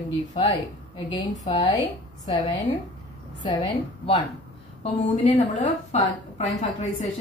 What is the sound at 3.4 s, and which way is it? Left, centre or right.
A woman's voice, centre.